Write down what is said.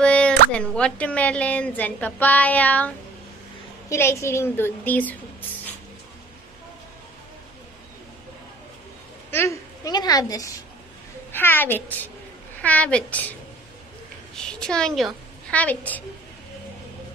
And watermelons and papaya. He likes eating these fruits. You can have this. Have it. Have it. Chanjo. Have it.